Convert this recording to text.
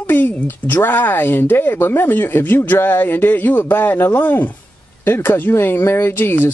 Be dry and dead. But remember, if you dry and dead, you abiding alone. It's because you ain't married Jesus.